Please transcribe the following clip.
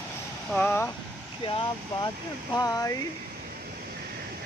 क्या बात है भाई।